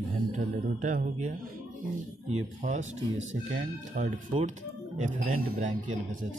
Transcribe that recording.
Ventral aorta हो गया, ये फर्स्ट, ये second, third, fourth efferent branchial vessels।